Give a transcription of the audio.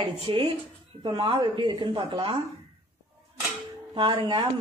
ஆயிடுச்சு. இப்போ மாவு எப்படி இருக்குன்னு பார்க்கலாம். பாருங்க.